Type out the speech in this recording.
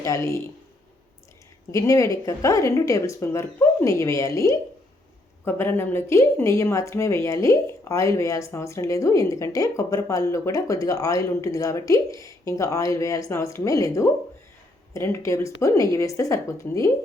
పెట్టాలి. గిన్నె వేడెక్కాక 2 టేబుల్ స్పూన్ వరకు నెయ్యి వేయాలి. కొబ్బరన్నంలోకి నెయ్యి మాత్రమే వేయాలి, ఆయిల్ వేయాల్సిన అవసరం లేదు. ఎందుకంటే కొబ్బరి పాలలో కూడా కొద్దిగా ఆయిల్ ఉంటుంది కాబట్టి ఇంకా ఆయిల్ వేయాల్సిన అవసరమే లేదు. 2 టేబుల్ స్పూన్ నెయ్యి వేస్తే సరిపోతుంది.